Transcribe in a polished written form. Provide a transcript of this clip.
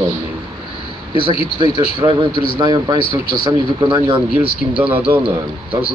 Jest taki tutaj też fragment, który znają Państwo czasami w wykonaniu angielskim Donna Donna. Tam są